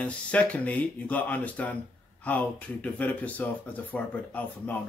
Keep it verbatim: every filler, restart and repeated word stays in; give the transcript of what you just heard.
And secondly, you got to understand how to develop yourself as a thoroughbred alpha male.